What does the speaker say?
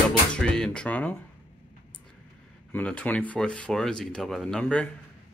Doubletree in Toronto. I'm on the 24th floor, as you can tell by the number.